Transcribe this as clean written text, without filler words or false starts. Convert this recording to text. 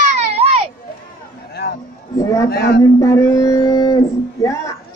Siap Amin Paris. Ya.